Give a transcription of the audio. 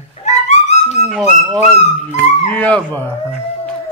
Oddio, Dio.